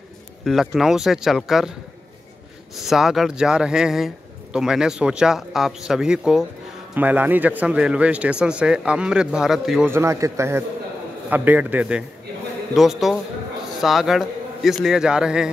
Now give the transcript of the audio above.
लखनऊ से चलकर शाहगढ़ जा रहे हैं, तो मैंने सोचा आप सभी को मैलानी junction railway station से अमृत भारत योजना के तहत अपडेट दे दें। दोस्तों, शाहगढ़ इसलिए जा रहे हैं।